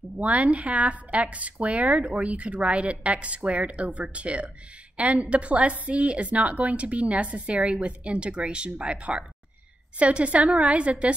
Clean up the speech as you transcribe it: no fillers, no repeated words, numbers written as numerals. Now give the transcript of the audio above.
1/2 x squared, or you could write it x squared over 2. And the plus c is not going to be necessary with integration by parts. So to summarize at this